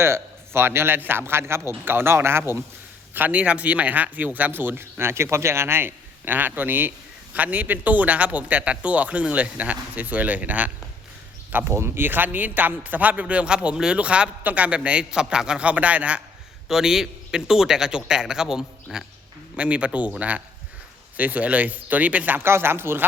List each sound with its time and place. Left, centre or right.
0.0 s a man's voice: right
3.2 s a man's voice: right
11.5 s a man's voice: right; by 16.2 s centre
16.6 s a man's voice: centre
19.5 s a man's voice: centre; by 23.0 s right